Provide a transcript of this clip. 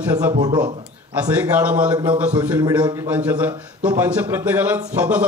बादशाचा photo होता. असा एक गाडा मालक नव्हता सोशल मीडियावर की बादशाचा, तो बादशाह प्रत्येकाला स्वतःचा.